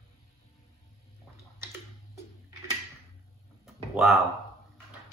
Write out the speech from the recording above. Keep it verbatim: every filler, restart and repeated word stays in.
Wow.